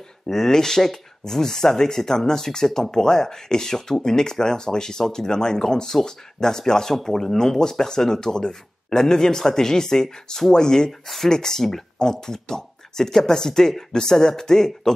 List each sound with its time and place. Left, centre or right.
0.3 s speech: centre
10.9 s speech: centre